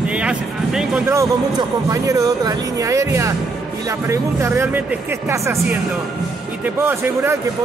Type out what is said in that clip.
Me he encontrado con muchos compañeros de otra línea aérea y la pregunta realmente es ¿qué estás haciendo? Y te puedo asegurar que